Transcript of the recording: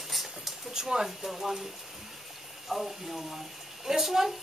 Which one? The one oatmeal one. This one?